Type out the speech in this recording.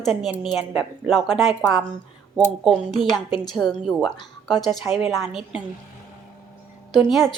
จะเนียนๆแบบเราก็ได้ความวงกลมที่ยังเป็นเชิงอยู่อ่ะ ก็จะใช้เวลานิดนึง ตัวเนี้ย